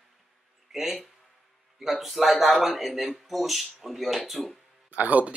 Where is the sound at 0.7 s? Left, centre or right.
Centre.